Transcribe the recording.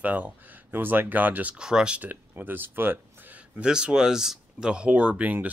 Fell. It was like God just crushed it with his foot. This was the whore being